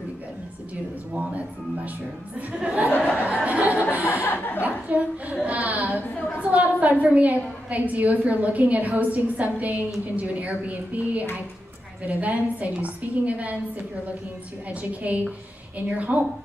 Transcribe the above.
Pretty good. I said, due to those walnuts and mushrooms. Gotcha. So it's a lot of fun for me. I do. If you're looking at hosting something, you can do an Airbnb. I do private events. I do speaking events. If you're looking to educate in your home.